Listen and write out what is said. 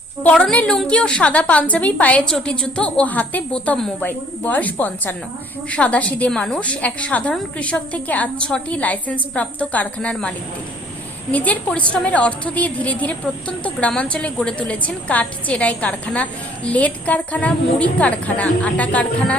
পরনে লুঙ্গি ও সাদা পাঞ্জাবি, পায়ে চটি জুতো ও হাতে বোতাম মোবাইল। বয়স 55। সাদাসিধে মানুষ, এক সাধারণ কৃষক থেকে আজ 6টি লাইসেন্স প্রাপ্ত কারখানার মালিক তিনি। নিজের পরিশ্রমের অর্থ দিয়ে ধীরে ধীরে প্রত্যন্ত গ্রামাঞ্চলে গড়ে তুলেছেন কাঠ চেরাই কারখানা, লেদ কারখানা, মুড়ি কারখানা, আটা কারখানা।